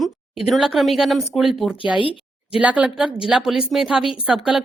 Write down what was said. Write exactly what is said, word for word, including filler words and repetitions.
ഇതിനുള്ള ക്രമീകരണം സ്കൂളിൽ പൂർത്തിയായി. ജില്ലാ കളക്ടർ, ജില്ലാ പോലീസ് മേധാവി, സബ് കളക്ടർ.